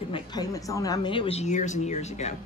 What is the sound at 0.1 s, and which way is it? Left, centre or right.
A man's voice, centre.